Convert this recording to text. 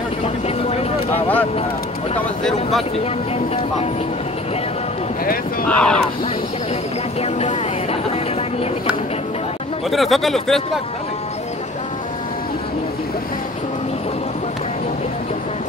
Ah, va. Ahorita vamos a hacer un backflip. Va. Eso. Ahorita nos tocan los tres, crack. Dale.